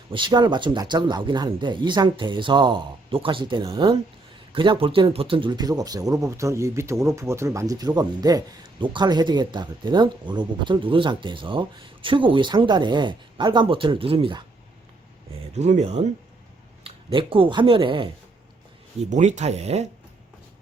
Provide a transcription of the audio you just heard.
뭐 시간을 맞추면 날짜도 나오긴 하는데 이 상태에서 녹화하실 때는 그냥 볼 때는 버튼 누를 필요가 없어요. On off 버튼, 이 밑에 on off 버튼을 만들 필요가 없는데 녹화를 해야 되겠다. 그때는 on off 버튼을 누른 상태에서 최고 위에 상단에 빨간 버튼을 누릅니다. 예, 누르면 레코 화면에 이 모니터에.